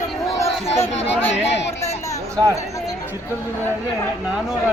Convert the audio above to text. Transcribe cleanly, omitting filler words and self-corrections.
ಚಿತ್ರದುರ್ಗದಲ್ಲಿ ಸರ್, ಚಿತ್ರದುರ್ಗದಲ್ಲಿ 400.